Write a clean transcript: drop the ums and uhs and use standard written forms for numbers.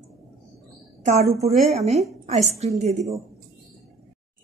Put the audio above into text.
তার উপরে আমি আইসক্রিম দিয়ে দিব।